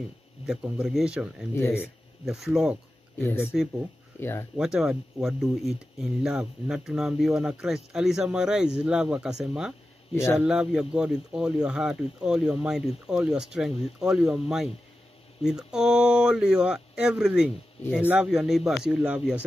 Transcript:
The congregation and the flock and the people, wacha wa do it in love. Na tunaambiwa na Christ alisummarize love akasema, "You shall love your God with all your heart, with all your mind, with all your strength, with all your mind, with all your everything, and love your neighbor as you love yourself."